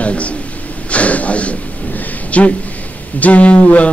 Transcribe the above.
Do you